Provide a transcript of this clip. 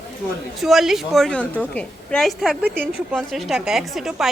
44 পর্যন্ত। ওকে, প্রাইস থাকবে 350 টাকা। এক সেটও।